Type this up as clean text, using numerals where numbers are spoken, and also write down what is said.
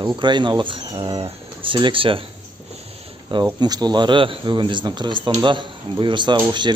Украиналык селекция окумуштуулары бүгүн биздин Кыргызстанда, буюрса, ушул.